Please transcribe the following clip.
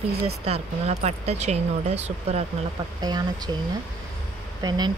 Pieces தான் இருக்கும். நல்லா பட்டை செயினோட சூப்பராக இருக்கும். நல்லா பட்டையான செயின், பென்னன்ட்.